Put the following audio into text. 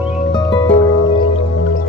(no speech)